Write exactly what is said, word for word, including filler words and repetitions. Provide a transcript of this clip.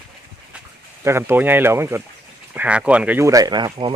แต่คันโตใหญ่แล้วมันก็ หาก่อนก็อยู่ได้นะครับเพราะ